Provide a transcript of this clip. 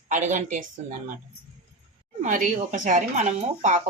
అడుగంటేస్తుంది అనమాట. మరి ఒకసారి మనము పాక.